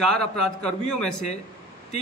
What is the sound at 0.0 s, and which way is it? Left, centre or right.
A man's voice, centre.